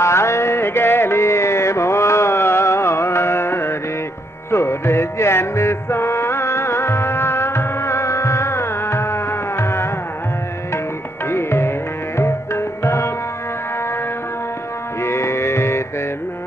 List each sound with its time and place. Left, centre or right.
0.0 s music: left
11.2 s music: left
12.2 s tabla: left
15.0 s music: left